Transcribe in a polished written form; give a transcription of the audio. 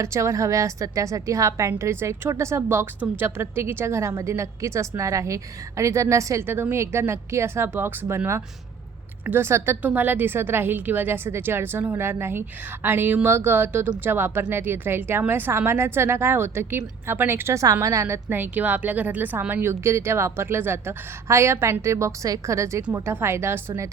वरच्यावर हव्या असतात, त्यासाठी हा पॅन्ट्रीचा एक छोटासा बॉक्स तुमच्या प्रत्येकीच्या घरामध्ये नक्कीच असणार आहे. आणि जर नसेल तर तुम्ही एकदा नक्की असा बॉक्स बनवा जो सतत तुम्हाला दिसत राहील किंवा जास्त त्याची अडचण होणार नाही आणि मग तो तुमच्या वापरण्यात येत राहील. त्यामुळे सामानाचं ना काय होतं की आपण एक्स्ट्रा सामान आणत नाही किंवा आपल्या घरातलं सामान योग्यरित्या वापरलं जातं. हा या पॅन्ट्री बॉक्सचा एक खरंच एक मोठा फायदा असतो. नाही.